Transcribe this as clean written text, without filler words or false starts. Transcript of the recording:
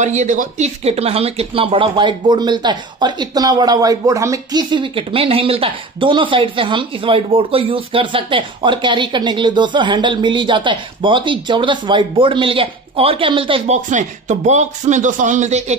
और ये देखो इस किट में हमें कितना बड़ा व्हाइट बोर्ड मिलता है और इतना बड़ा व्हाइट बोर्ड हमें किसी भी किट में नहीं मिलता है। दोनों साइड से हम इस व्हाइट बोर्ड को यूज कर सकते हैं और कैरी करने के लिए दोस्तों हैंडल मिल ही जाता है। बहुत ही जबरदस्त व्हाइट बोर्ड मिल गया। और क्या मिलता है इस बॉक्स में? तो बॉक्स में दोस्तों हमें मिलते हैं एक